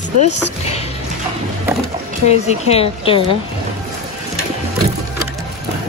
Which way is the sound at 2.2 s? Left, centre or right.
Centre.